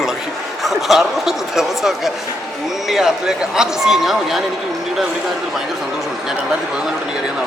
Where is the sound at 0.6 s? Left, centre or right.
Centre.